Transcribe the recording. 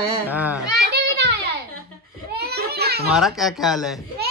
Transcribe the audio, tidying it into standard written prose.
हाँ। मैंने भी नहाया है। तुम्हारा क्या ख्याल है?